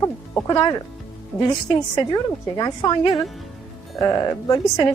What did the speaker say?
O kadar geliştiğini hissediyorum ki. Yani şu an yarın böyle bir sene.